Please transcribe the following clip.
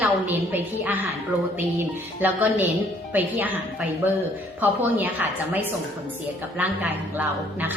เราเน้นไปที่อาหารโปรตีน แล้วก็เน้นไปที่อาหารไฟเบอร์ เพราะพวกนี้ค่ะจะไม่ส่งผลเสียกับร่างกายของเรานะคะ